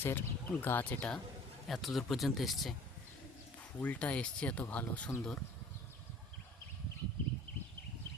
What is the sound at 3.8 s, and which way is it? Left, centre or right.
Speech, centre.